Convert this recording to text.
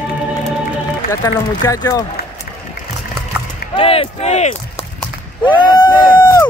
Ya están los muchachos. ¡Este!